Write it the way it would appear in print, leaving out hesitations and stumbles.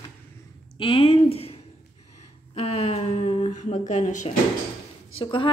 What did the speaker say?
And, magkano siya? So,